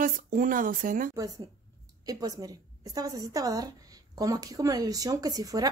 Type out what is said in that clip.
Es una docena. Pues miren, esta basecita va a dar como aquí, como la ilusión que si fuera.